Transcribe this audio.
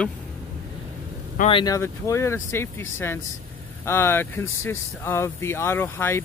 All right, now the Toyota Safety Sense consists of the auto high